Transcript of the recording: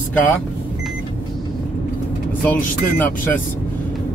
Z Olsztyna przez